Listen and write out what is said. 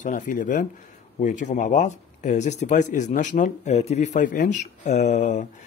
صنع في اليابان، ونشوفه مع بعض. This device is national TV 5 inch.